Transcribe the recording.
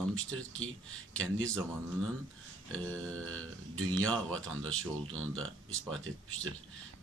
Ki kendi zamanının dünya vatandaşı olduğunu da ispat etmiştir.